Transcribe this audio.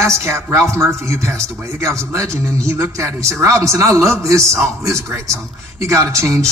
ASCAP, Ralph Murphy, who passed away, the guy was a legend, and he looked at it and he said, "Robinson, I love this song. This is a great song. You got to change.